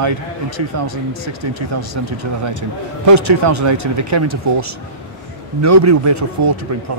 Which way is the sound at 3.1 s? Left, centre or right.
Right.